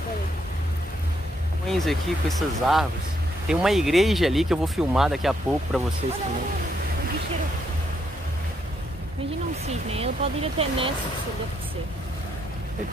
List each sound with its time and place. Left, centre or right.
1.7 s speech: centre
9.7 s speech: right